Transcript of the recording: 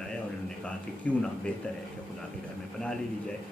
आया और उन्होंने कहा कि क्यों ना बेहतर है कि खुदा के घर में पनाह ले ली जाए।